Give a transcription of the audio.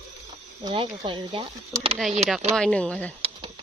ໄດ້ຫຼາຍກວ່າຂ້ອຍຢູ່ຈ້ະ. ໄດ້ຢູ່ດອກ 100 ວ່າຊັ້ນ.